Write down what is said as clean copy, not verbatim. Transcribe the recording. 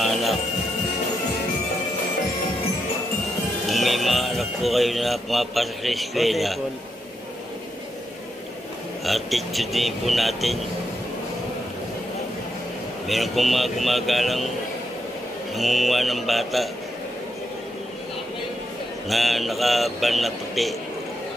Anak. Kung may mga anak po kayo na pumapasok sa eskwela, hatid din po natin. Meron pong mga gumagalang nangunguha ng bata na nakaban na puti.